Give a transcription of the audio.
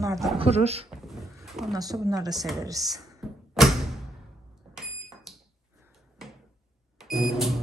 Bunlar da kurur. Ondan sonra bunları da sereriz.